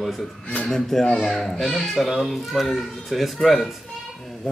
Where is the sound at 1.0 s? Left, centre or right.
Centre.